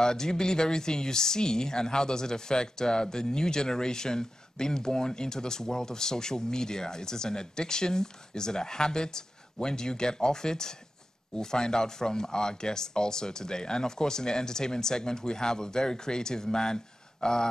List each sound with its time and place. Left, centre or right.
0.0 s speech: centre